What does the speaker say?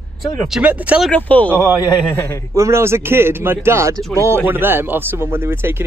Telegraph Do you remember the telegraph pole? Oh, yeah. When I was a kid, my dad bought one of them off someone when they were taking